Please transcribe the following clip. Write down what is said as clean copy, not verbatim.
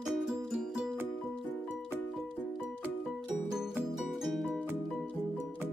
(no speech)